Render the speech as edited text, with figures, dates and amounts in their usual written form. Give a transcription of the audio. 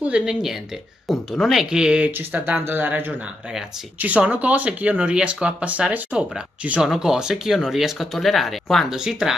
Né niente. Punto. Non è che ci sta tanto da ragionare, ragazzi. Ci sono cose che io non riesco a passare sopra. Ci sono cose che io non riesco a tollerare. Quando si tratta